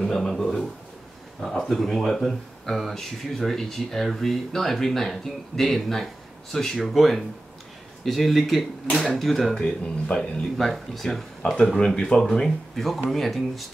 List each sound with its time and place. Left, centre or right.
0.0 s speech: centre
10.6 s speech: centre
11.6 s speech: centre
12.4 s speech: centre